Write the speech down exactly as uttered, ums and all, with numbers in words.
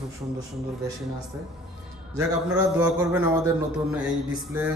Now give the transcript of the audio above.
খুব সুন্দর সুন্দর বেসিন আছে। যাক, আপনারা দোয়া করবেন আমাদের নতুন এই ডিসপ্লে।